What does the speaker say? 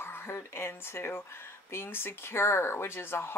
forward into being secure, which is a